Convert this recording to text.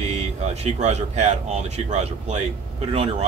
The cheek riser pad on the cheek riser plate, put it on your